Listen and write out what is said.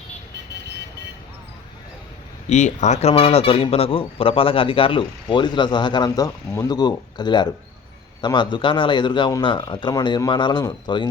ఈ ఆక్రమణల తొలగింపునకు పురపాలక అధికారులు పోలీసుల సహకారంతో ముందుకు కదిలారు. తమ దుకాణాల ఎదురుగా ఉన్న అక్రమ నిర్మాణాలను తొలగించారు.